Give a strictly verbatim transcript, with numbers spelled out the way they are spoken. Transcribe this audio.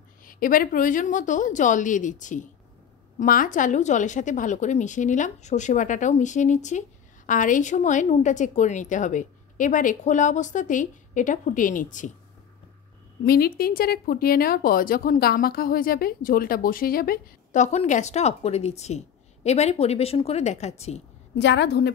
এবারে প্রয়োজন মতো জল দিয়ে দিচ্ছি। মাছ আলু জলের সাথে ভালো করে মিশিয়ে নিলাম, সর্ষে বাটাটাও মিশিয়ে নিচ্ছি। আর এই সময় নুনটা চেক করে নিতে হবে। এবারে খোলা অবস্থাতেই এটা ফুটিয়ে নিচ্ছি। মিনিট তিন চারেক ফুটিয়ে নেওয়ার পর যখন গা মাখা হয়ে যাবে, ঝোলটা বসে যাবে, তখন গ্যাসটা অফ করে দিচ্ছি। এবারে পরিবেশন করে দেখাচ্ছি। যারা ধনে